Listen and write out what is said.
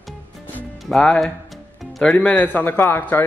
Bye. 30 minutes on the clock, starting.